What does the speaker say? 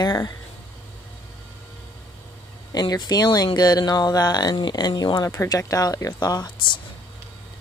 And you're feeling good and all that, and you want to project out your thoughts.